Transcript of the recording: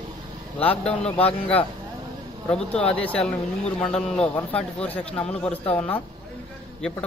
లాక్డౌన్లో భాగంగా ప్రభుత్వ ఆదేశాలను వింజమూరు మండలంలో 144 సెక్షన్ అమలు పరుస్తూ ఉన్నాం. ఇప్పటి